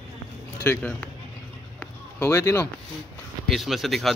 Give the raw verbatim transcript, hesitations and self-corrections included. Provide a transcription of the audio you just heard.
ठीक है, हो गए तीनों। इसमें से दिखा।